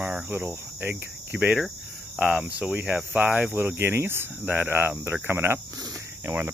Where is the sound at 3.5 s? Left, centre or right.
Right.